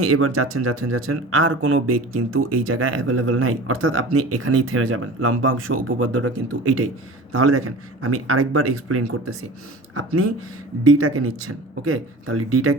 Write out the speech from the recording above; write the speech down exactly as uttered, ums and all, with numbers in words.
এবার যাচ্ছেন যাচ্ছেন যাচ্ছেন, আর কোনো বেগ কিন্তু এই জায়গায় অ্যাভেলেবেল নাই, অর্থাৎ আপনি এখানেই থেমে যাবেন। লম্বাংশ উপপাদ্যটা কিন্তু এইটাই। তাহলে দেখেন আমি আরেকবার এক্সপ্লেন করতেছি। আপনি ডিটাকে নিচ্ছেন, ওকে, তাহলে ডিটা।